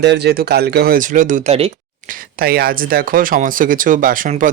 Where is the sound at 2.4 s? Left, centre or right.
Right.